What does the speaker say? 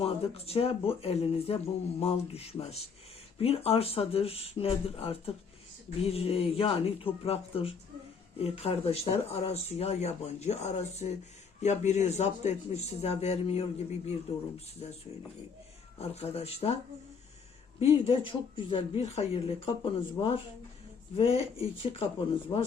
Olmadıkça bu elinize bu mal düşmez. Bir arsadır, nedir artık? Bir yani topraktır. Kardeşler arası ya yabancı arası ya biri zapt etmiş size vermiyor gibi bir durum size söyleyeyim arkadaşlar. Bir de çok güzel bir hayırlı kapınız var ve iki kapınız var.